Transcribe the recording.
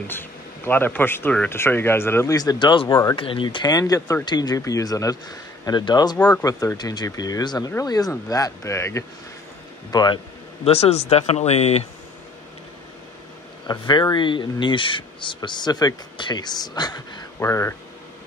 Glad I pushed through to show you guys that at least it does work, and you can get 13 GPUs in it, and it does work with 13 GPUs, and it really isn't that big. But this is definitely a very niche specific case where